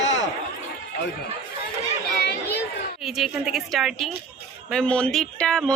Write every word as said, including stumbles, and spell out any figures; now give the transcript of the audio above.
এই যে এখান থেকে স্টার্টিং, মানে মন্দিরটা।